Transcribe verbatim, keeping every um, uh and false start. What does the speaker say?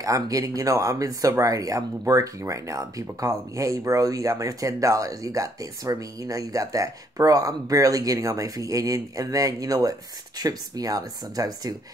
I'm getting, you know, I'm in sobriety. I'm working right now. And people calling me, hey, bro, you got my ten dollars. You got this for me. You know, you got that. Bro, I'm barely getting on my feet. And, and then, you know what trips me out is sometimes, too.